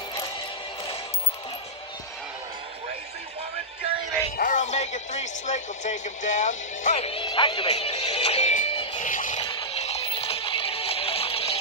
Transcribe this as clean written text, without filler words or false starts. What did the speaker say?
Crazy woman dating. Our Omega 3 Slick will take him down. Private, activate.